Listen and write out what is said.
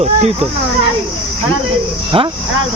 Tea తో.